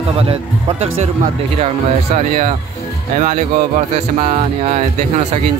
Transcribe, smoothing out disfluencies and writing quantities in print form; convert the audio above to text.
तपाईँले प्रत्यक्ष रूपमा देखिरहनु भएको छ। अनि यहाँ एमालेको प्रत्यक्षमा अनि यहाँ देख्न सकिन्छ।